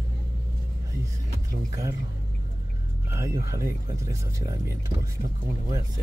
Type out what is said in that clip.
Ahí se entró un carro. Ay, ojalá encuentre estacionamiento, porque si no, ¿cómo lo voy a hacer?